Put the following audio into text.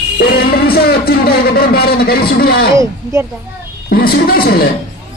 ஒரு 2 நிமிஷம் வச்சிருந்தா அதுக்கப்புறம் பாரு, அந்த கை சுடுவா? நீ சுடுதா சொல்லு.